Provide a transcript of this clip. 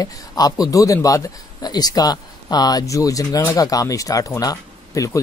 आपको 2 दिन बाद इसका जो जनगणना का काम स्टार्ट होना बिल्कुल।